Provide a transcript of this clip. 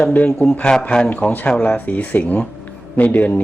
เดือนกุมภาพันธ์ของชาวราศีสิงห์ในเดือน